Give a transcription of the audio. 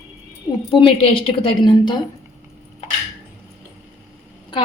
ఉప్పు మీ టేస్ట్కి తగినంత.